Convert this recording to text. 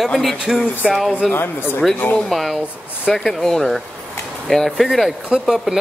72,000 original miles, second owner. And I figured I'd clip up another.